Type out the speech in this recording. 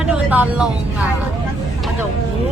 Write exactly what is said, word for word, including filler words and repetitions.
ดูตอนลงอ่ะ มันจะ